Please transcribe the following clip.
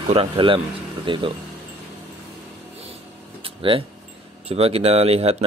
kurang dalam seperti itu. Oke, coba kita lihat.